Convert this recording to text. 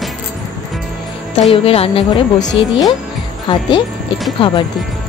তাই ওকে রান্নাঘরে বসিয়ে দিয়ে হাতে একটু খাবার দিই।